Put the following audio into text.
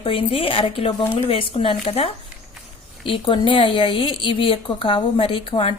పోయింది. అరకిలో బొంగులు వేసుకున్నాను కదా, ఈ కొన్ని అయ్యాయి. ఇవి ఎక్కువ కావు మరి.